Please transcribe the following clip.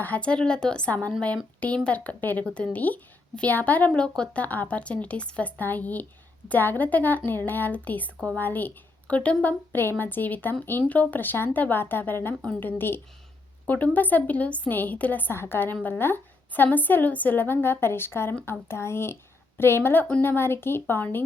సహచరులతో సమన్వయం, team work పెరుగుతుంది. వ్యాపారంలో కొత్త ఆపర్చునిటీస్ వస్తాయి. జాగ్రత్తగా నిర్ణయాలు తీసుకోవాలి. కుటుంబం, ప్రేమ జీవితం, ఇంట్లో ప్రశాంత వాతావరణం ఉంటుంది. కుటుంబ సభ్యులు, స్నేహితుల సహకారం వల్ల సమస్యలు సులభంగా పరిష్కారం అవుతాయి. ప్రేమలో ఉన్నవారికి బాండింగ్.